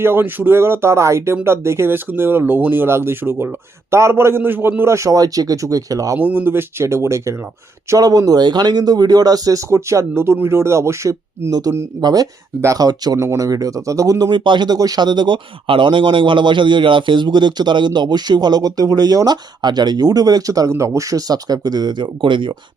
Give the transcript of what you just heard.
যখন শুরু হয়ে গেলো, তার আইটেমটা দেখে বেশ কিন্তু এগুলো লোভনীয় লাগতে শুরু করলো। তারপরে কিন্তু বন্ধুরা সবাই চেকে চুকে খেলো, আমিও কিন্তু বেশ চেটে পড়ে খেলাম। চলো বন্ধুরা, এখানে কিন্তু ভিডিওটা শেষ করছি। আর নতুন ভিডিওটা অবশ্যই নতুনভাবে দেখা হচ্ছে অন্য কোনো ভিডিওতে। ততক্ষণ তুমি পাশে থেকো, সাথে থেকো, আর অনেক অনেক ভালোবাসা দিও। যারা ফেসবুকে দেখছো তারা কিন্তু অবশ্যই ফলো করতে ভুলে যেও না, আর যারা ইউটিউবে দেখছো তারা কিন্তু অবশ্যই সাবস্ক্রাইব করে দিও।